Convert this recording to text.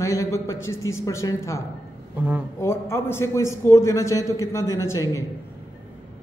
लगभग 25-30% था। हाँ। और अब इसे कोई स्कोर देना चाहे तो कितना देना चाहेंगे?